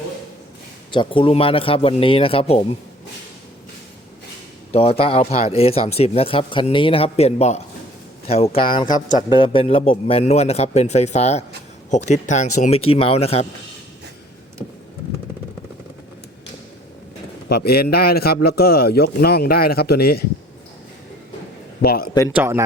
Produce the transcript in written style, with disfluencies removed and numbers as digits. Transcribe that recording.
จากคุรุมานะครับวันนี้นะครับผม Toyota Alphard A30 นะครับคันนี้นะครับเปลี่ยนเบาะ แถวกลางนะครับจากเดิมเป็นระบบ manual นะครับเป็นไฟฟ้า 6 ทิศทางทรงมิกกี้เมาส์นะครับ ปรับเอนได้นะครับ แล้วก็ยกน่องได้นะครับตัวนี้ เบาะเป็นเจาะหนัง